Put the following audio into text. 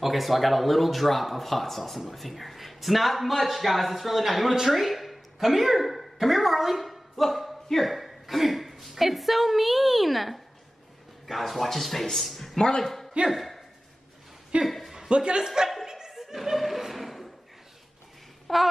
Okay, so I got a little drop of hot sauce on my finger. It's not much, guys. It's really not. You want a treat? Come here. Come here, Marley. Look, here. Come here. It's so mean. Guys, watch his face. Marley, here. Here. Look at his face. Oh,